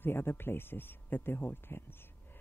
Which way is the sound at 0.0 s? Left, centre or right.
Left.